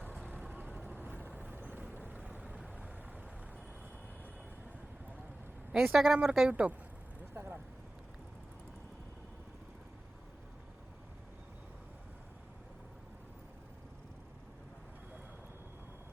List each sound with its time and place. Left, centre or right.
0.3 s vehicle: right
5.7 s speech: centre
6.5 s speech: right
7.3 s vehicle: right